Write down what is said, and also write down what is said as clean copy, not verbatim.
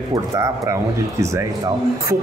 Teleportar para onde ele quiser e tal.